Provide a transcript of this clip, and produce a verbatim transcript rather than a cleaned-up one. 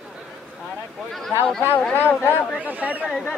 उठा उठा उठा उठा। साइड में इधर।